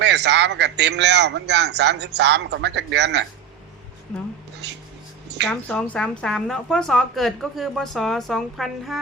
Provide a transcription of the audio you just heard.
เมษามันก็เต็มแล้ว มันย่าง33ก็มาจากเดือนน่ะ เนาะ32 33เนาะพศเกิดก็คือพศ